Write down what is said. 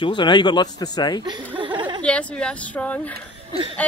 Jules, I know you've got lots to say. Yes, we are strong.